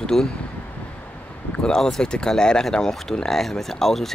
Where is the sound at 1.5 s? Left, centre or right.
Centre.